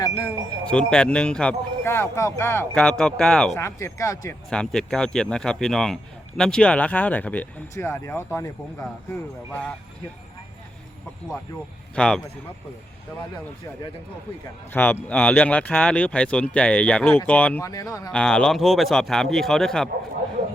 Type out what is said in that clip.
81 081 ครับ 999 999 3797 3797 นะครับพี่น้อง น้ำเชื่อราคาเท่าไหร่ครับพี่ น้ำเชื่อเดี๋ยวตอนนี้ผมก็คือแบบว่าเฮ็ดประกวดอยู่ ครับ ผมก็สิมาเปิด แต่ว่าเรื่องน้ำเชื่อเดี๋ยวจังโทรคุยกันครับ ครับเรื่องราคาหรือใครสนใจอยากรู้ก่อน แน่นอนครับ ลองโทรไปสอบถามพี่เขาด้วยครับ